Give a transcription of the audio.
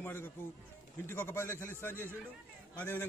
మాదిగకు ఇంటికి ఒక 10 లక్షలు ఇస్తాను చేసిండు. అదేవిధంగా.